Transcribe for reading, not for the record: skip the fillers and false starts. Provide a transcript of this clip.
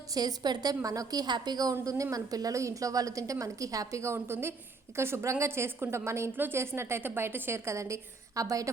చేసి పెడితే మనకి హ్యాపీగా ఉంటుంది, మన పిల్లలు ఇంట్లో వాళ్ళు తింటే మనకి హ్యాపీగా ఉంటుంది. ఇక శుభ్రంగా చేసుకుంటాం. మన ఇంట్లో చేసినట్టయితే బయట చేయరు కదండి. ఆ బయట.